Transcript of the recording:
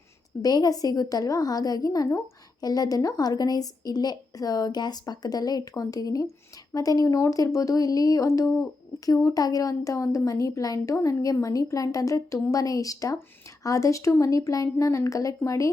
ಬೇಗ ಸಿಗುತ್ತಲ್ವ, ಹಾಗಾಗಿ ನಾನು ಎಲ್ಲದನ್ನು ಆರ್ಗನೈಸ್ ಇಲ್ಲೇ ಗ್ಯಾಸ್ ಪಕ್ಕದಲ್ಲೇ ಇಟ್ಕೊತಿದ್ದೀನಿ. ಮತ್ತು ನೀವು ನೋಡ್ತಿರ್ಬೋದು, ಇಲ್ಲಿ ಒಂದು ಕ್ಯೂಟ್ ಆಗಿರೋವಂಥ ಒಂದು ಮನಿ ಪ್ಲ್ಯಾಂಟು. ನನಗೆ ಮನಿ ಪ್ಲ್ಯಾಂಟ್ ಅಂದರೆ ತುಂಬಾ ಇಷ್ಟ. ಆದಷ್ಟು ಮನಿ ಪ್ಲ್ಯಾಂಟ್ನ ನಾನು ಕಲೆಕ್ಟ್ ಮಾಡಿ.